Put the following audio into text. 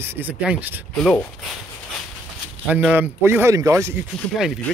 Is against the law. And well, you heard him, guys. You can complain if you wish.